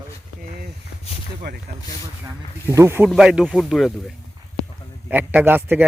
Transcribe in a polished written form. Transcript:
কালকে হতে পারে, কালকে একবার গ্রামের দিকে 2 foot by 2 foot দূরে দূরে, একটা গাছ থেকে।